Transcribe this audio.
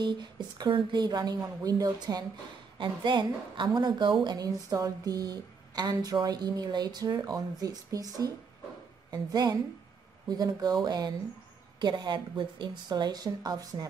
It's currently running on Windows 10, and then I'm gonna go and install the Android emulator on this PC, and then we're gonna go and get ahead with installation of Snap.